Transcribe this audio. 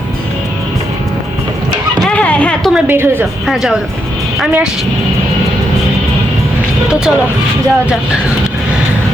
হ্যাঁ হ্যাঁ হ্যাঁ, তোমরা বের হয়ে যাও। হ্যাঁ যাও যাও, আমি আসছি। তো চলো যাওয়া যাক।